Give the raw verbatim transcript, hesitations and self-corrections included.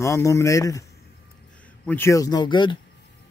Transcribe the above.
Non-illuminated. Windshield's no good.